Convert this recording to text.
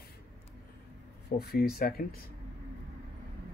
For a few seconds.